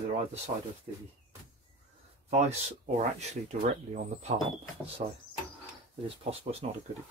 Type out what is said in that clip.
Either side of the vise or actually directly on the part, so it is possible. It's not a good